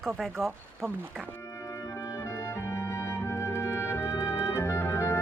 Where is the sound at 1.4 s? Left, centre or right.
Left.